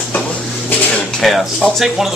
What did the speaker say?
In a cast. I'll take one of